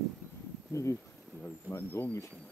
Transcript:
Die habe ich meinem Sohn geschenkt.